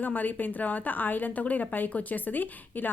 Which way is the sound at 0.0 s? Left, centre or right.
Left.